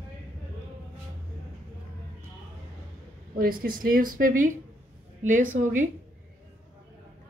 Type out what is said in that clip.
और इसकी स्लीव्स पे भी लेस होगी।